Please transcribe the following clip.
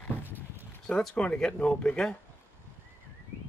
So that's going to get no bigger.